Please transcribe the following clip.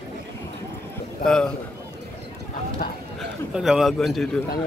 What am I going to do?